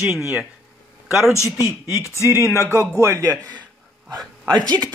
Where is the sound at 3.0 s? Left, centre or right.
Right.